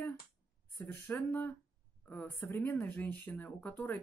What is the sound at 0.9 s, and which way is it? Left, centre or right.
Speech, left.